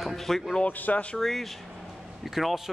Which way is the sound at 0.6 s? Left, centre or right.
Left.